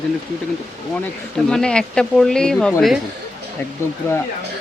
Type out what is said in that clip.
চুড়িটা কিন্তু অনেক সুন্দর, মানে একটা পরলেই হবে, একদম পুরো।